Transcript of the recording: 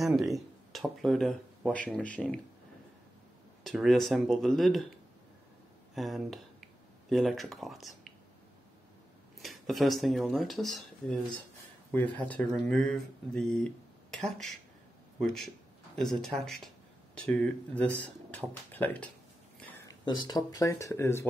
Handy Toploader washing machine to reassemble the lid and the electric parts. The first thing you'll notice is we've had to remove the catch, which is attached to this top plate. This top plate is